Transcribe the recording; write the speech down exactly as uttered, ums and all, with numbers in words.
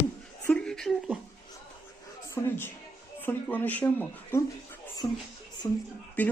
Sonic şurada. Sonic. Sonic bana şey yapma. Lan Sonic, Sonic beni.